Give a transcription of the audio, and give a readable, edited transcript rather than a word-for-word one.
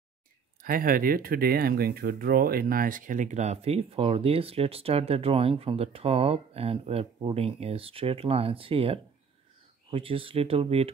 Hi, how are you? Today I'm going to draw a nice calligraphy. For this, let's start the drawing from the top, and we're putting a straight lines here, which is little bit